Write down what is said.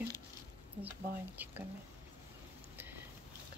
С бантиками.